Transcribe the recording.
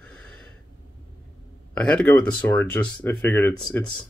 I had to go with the sword, just I figured it's